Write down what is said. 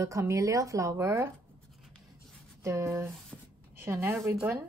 The camellia flower, the Chanel ribbon.